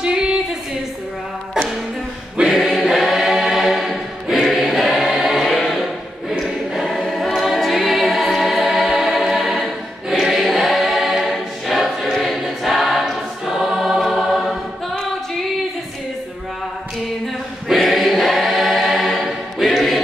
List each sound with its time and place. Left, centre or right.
0.0 s a sound: centre
2.4 s choir: centre
17.7 s choir: centre